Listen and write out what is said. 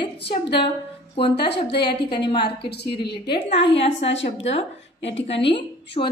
शब्द. कोणता शब्द या ठिकाणी मार्केटशी रिलेटेड नाही असा शब्द या ठिकाणी शोध.